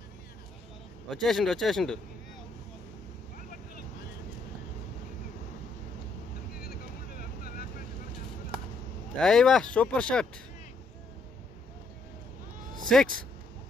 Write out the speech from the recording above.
వచ్చేసిండు వచ్చేసిండు. అయ్యవా, super shot, 6.